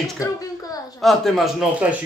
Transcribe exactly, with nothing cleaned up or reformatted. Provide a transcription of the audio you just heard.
W drugim kolorze. A ty masz notesik.